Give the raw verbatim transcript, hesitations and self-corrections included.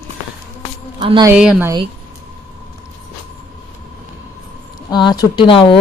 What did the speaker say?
అన్న ఏ అన్నాయి చుట్టినావు.